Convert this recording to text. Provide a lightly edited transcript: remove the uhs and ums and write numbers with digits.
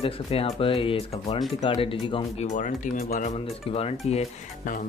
देख सकते हैं यहाँ पर ये इसका वारंटी कार्ड है, डिजीकॉम की वारंटी में 12 मंथ इसकी वारंटी है।